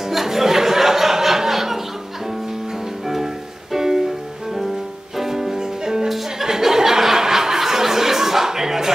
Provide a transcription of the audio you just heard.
So this is happening, I